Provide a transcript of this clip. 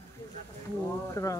Putra.